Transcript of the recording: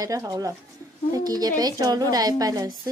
Rau hauv lawm. Tag kis ces peb tso lub dais pais lawm xwb.